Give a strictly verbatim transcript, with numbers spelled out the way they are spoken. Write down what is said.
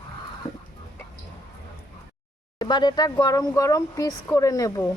এবার এটা গরম গরম পিস করে নেব।